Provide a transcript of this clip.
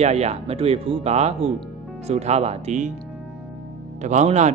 ရရမတွေ့ဖူးပါဟုဆိုထားပါသည်။တပေါင်းလ။